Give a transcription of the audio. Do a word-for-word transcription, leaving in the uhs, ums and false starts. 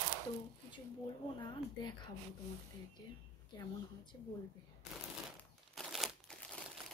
তো কিছু বলবো না, দেখাবো তোমাদেরকে কেমন হয়েছে বলবে।